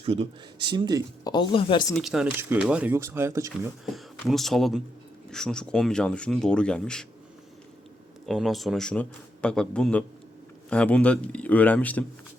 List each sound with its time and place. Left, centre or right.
0.0 s speech: right
1.2 s speech: centre
1.9 s speech: centre
3.8 s a man's voice: centre
8.3 s a man's voice: centre